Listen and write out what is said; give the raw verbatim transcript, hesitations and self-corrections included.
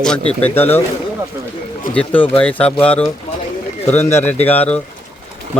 వంటి పెద్దలు జిత్తు భాయ్ సాబ్ గారు, సురేందర్ రెడ్డి గారు.